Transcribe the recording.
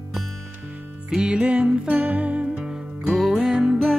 Feeling fine, going blind.